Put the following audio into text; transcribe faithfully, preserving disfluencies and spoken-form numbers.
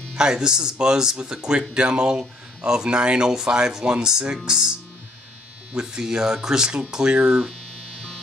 Hi, this is Buzz with a quick demo of nine oh five one six with the uh, crystal clear.